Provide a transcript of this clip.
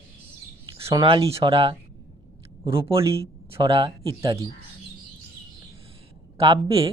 সোনালি ছড়া, রূপলি ছড়া ইত্যাদি। কাব্যে।